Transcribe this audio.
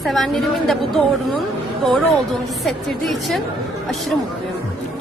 Sevenlerimin de bu doğrunun doğru olduğunu hissettirdiği için aşırı mutluyum.